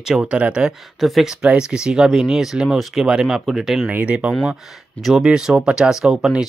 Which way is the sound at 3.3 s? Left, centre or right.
Centre.